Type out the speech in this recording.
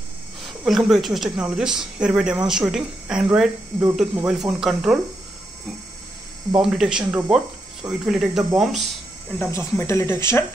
Welcome to HOS Technologies. Here we are demonstrating Android Bluetooth mobile phone control bomb detection robot. So it will detect the bombs in terms of metal detection.